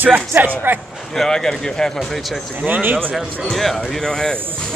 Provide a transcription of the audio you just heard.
Right, that's right. You know, I got to give half my paycheck to Goran, another half to, yeah, you know, hey.